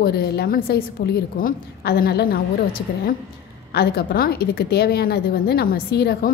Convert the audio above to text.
ஒரு lemon size புளி இருக்கும், அதை நல்லா நான் ஊற வச்சுக்கிறேன். அதுக்கப்புறம் இதுக்கு தேவையானது வந்து நம்ம சீரகம்.